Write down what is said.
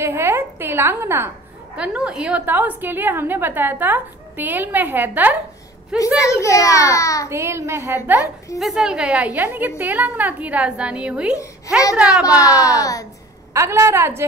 है तेलंगाना। कन्नू ये बताओ, उसके लिए हमने बताया था तेल में हैदर फिसल गया, तेल में हैदर फिसल गया, यानी कि तेलंगाना की राजधानी हुई हैदराबाद। अगला राज्य।